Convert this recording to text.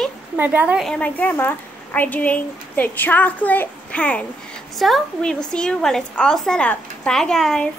My brother and my grandma are doing the chocolate pen. So we will see you when it's all set up. Bye guys.